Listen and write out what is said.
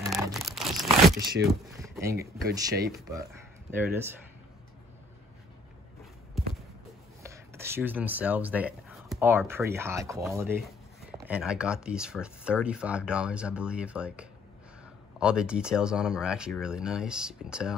Ad, just the shoe in good shape, but there it is. But the shoes themselves, they are pretty high quality, and I got these for $35, I believe. Like, all the details on them are actually really nice, you can tell.